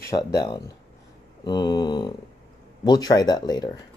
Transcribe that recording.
Shut down. We'll try that later.